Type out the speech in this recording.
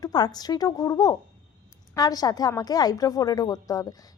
একটু পার্ক স্ট্রিটও ঘুরবো, আর সাথে আমাকে আইব্রো ফোরহেডও করতে হবে।